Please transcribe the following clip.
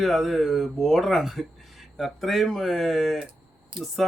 അത് ബോർഡറാണ്. അത്രയും.